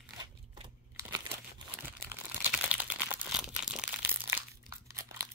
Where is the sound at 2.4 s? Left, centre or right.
Centre.